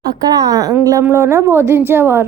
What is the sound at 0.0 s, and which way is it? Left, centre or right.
A woman's voice, centre.